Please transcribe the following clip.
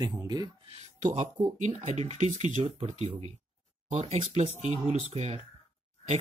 होंगे तो आपको इन आइडेंटिटीज की जरूरत पड़ती होगी और x plus a whole square, x।